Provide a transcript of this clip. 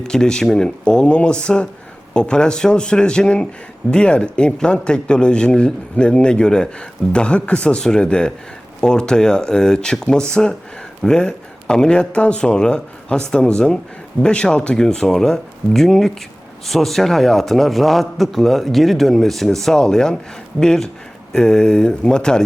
Etkileşiminin olmaması, operasyon sürecinin diğer implant teknolojilerine göre daha kısa sürede ortaya çıkması ve ameliyattan sonra hastamızın 5-6 gün sonra günlük sosyal hayatına rahatlıkla geri dönmesini sağlayan bir materyal.